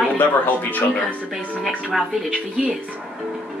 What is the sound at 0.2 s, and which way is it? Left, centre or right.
Speech, left.